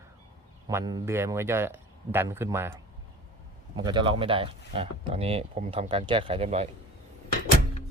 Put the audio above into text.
มันเดือยมันก็จะดันขึ้นมา มันก็จะล็อกไม่ได้ ตอนนี้ผมทำการแก้ไขเรียบร้อย